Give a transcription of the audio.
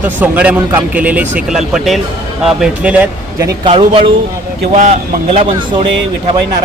सोंगाड्या म्हणून काम केलेले शेखलाल पटेल भेटलेले आहेत, ज्यांनी काळूबाळू किंवा मंगला बनसोडे, विठाबाई नारायण.